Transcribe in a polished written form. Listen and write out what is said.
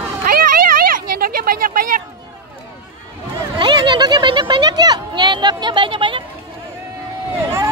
Ayo, ayo, ayo, nyendoknya banyak-banyak. Ayo nyendoknya banyak-banyak yuk. Nyendoknya banyak-banyak.